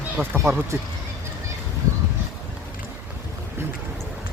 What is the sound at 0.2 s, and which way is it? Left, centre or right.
Speech, right.